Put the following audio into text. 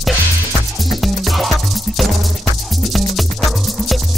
(no speech)